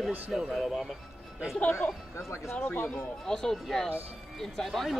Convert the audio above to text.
That's not Obama. That's like it's pre-evolved. Also, yes. Inside.